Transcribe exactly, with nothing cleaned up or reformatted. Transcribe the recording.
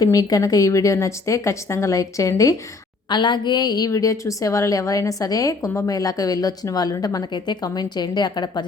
మీకు కనుక ఈ వీడియో నచ్చితే ఖచ్చితంగా లైక్ చేయండి. అలాగే ఈ వీడియో చూసే వాళ్ళు ఎవరైనా సరే కుంభమేళాకి వెళ్ళొచ్చిన వాళ్ళు ఉంటే మనకైతే కామెంట్ చేయండి అక్కడ.